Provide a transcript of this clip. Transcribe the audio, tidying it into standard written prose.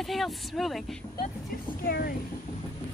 Everything else is moving. That's too scary.